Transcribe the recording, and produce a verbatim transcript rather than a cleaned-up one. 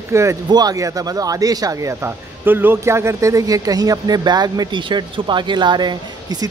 वो आ गया था, मतलब आदेश आ गया था। तो लोग क्या करते थे कि कहीं अपने बैग में टी शर्ट छुपा के ला रहे हैं, किसी।